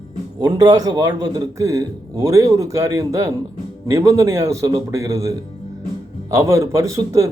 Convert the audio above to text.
ஒன்றாக வாழ்வதற்கு ஒரே ஒரு காரியம்தான் நிபந்தனையாக சொல்லப்படுகிறது. அவர் பரிசுத்த.